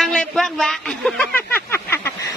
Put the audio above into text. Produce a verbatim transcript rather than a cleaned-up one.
Lebak, Mbak.